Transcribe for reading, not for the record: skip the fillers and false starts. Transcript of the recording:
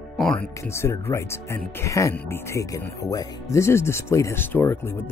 aren't considered rights and can be taken away. This is displayed historically with the